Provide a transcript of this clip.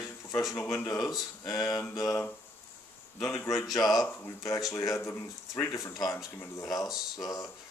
Professional Windows, and done a great job. We've actually had them 3 different times come into the house.